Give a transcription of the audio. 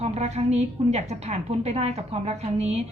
ความรักครั้งนี้ คุณอยากจะผ่านพ้นไปได้กับความรักครั้งนี้